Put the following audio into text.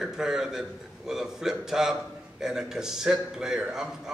Player that with a flip top and a cassette player. I'm